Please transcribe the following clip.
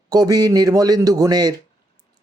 কবি নির্মলেন্দু গুণের।